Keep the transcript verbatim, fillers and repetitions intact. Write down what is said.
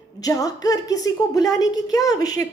जाकर किसी को बुलाने की क्या आवश्यकता?